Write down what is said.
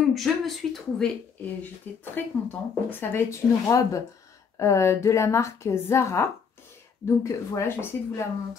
Donc je me suis trouvée et j'étais très contente. Donc ça va être une robe de la marque Zara. Donc voilà, je vais essayer de vous la montrer.